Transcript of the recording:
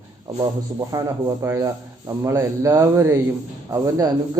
അള്ളാഹു സുബ്ഹാനഹു വ തആല നമ്മളെ എല്ലാവരെയും അവന്റെ അനുഗ്രഹ.